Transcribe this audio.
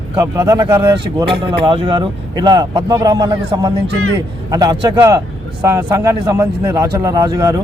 ప్రధాన కార్యదర్శి గోరంట్ల రాజు గారు, ఇలా పద్మ బ్రాహ్మణులకు సంబంధించింది అంటే అర్చక సంఘానికి సంబంధించింది రాచర్ల రాజు గారు.